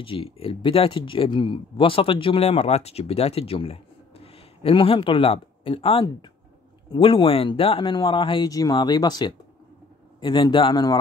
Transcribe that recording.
تجي بوسط الجملة، مرات تجي بداية الجملة. المهم طلاب، ال and وال when دائما وراها يجي ماضي بسيط. إذا دائما.